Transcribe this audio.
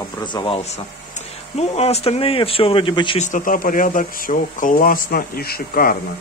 Образовался. Ну, а остальные все вроде бы чистота, порядок, все классно и шикарно.